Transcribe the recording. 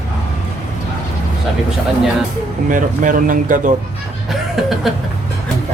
Sabi ko sa kanya, Kung meron ng gadot.